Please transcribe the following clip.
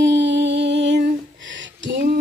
Kin.